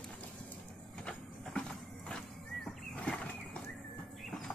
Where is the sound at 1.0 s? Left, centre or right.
Centre.